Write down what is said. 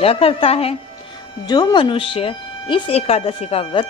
करता है। जो मनुष्य इस एकादशी का व्रत